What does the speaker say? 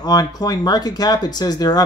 On CoinMarketCap, it says they're up